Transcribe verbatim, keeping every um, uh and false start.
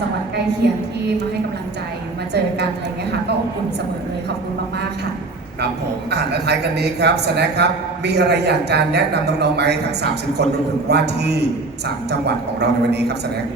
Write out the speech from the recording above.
จังหวัดใกล้เคียงที่มาให้กำลังใจมาเจอกันอะไรเงี้ยค่ะ ก็อบอุ่นเสมอเลยขอบคุณมากๆค่ะ ครับผมอ่าและท้ายกันนี้ครับสแน็คครับ มีอะไรอยากจะแนะนำน้องๆไหมทั้ง สามสิบ คนรวมถึงว่าที่ สาม จังหวัดของเราในวันนี้ครับสแน็ค